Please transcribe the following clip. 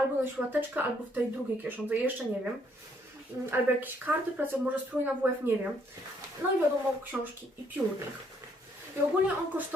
Albo nosiła teczkę, albo w tej drugiej kieszonce, jeszcze nie wiem. Albo jakieś karty pracy, może strój na WF, nie wiem. No i wiadomo, książki i piórnik. I ogólnie on kosztował.